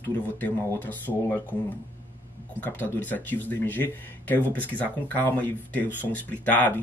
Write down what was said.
Eu vou ter uma outra Solar com captadores ativos DMG, que aí eu vou pesquisar com calma e ter o som splitado.